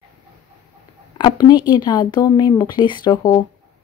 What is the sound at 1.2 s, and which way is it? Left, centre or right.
Speech, centre.